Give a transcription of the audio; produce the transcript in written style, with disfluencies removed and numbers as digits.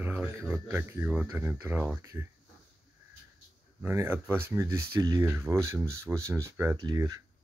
Тралки, вот такие вот они, тралки. Но они от 80 лир, 80-85 лир.